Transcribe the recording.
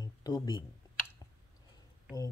Tubig.